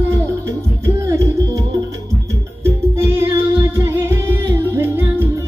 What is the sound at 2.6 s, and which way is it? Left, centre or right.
Music, right.